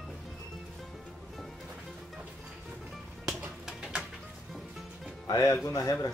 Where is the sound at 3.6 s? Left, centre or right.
Centre.